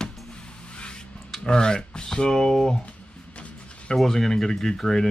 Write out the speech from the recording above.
All right, so I wasn't gonna get a good grade.